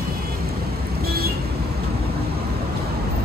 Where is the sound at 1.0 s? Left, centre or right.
Right.